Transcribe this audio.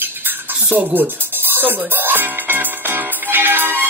So good. So good.